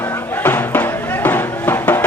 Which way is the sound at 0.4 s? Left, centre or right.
Left.